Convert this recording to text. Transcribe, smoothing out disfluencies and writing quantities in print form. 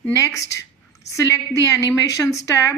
Next, select the Animations tab.